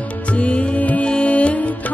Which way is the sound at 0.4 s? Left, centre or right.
Left.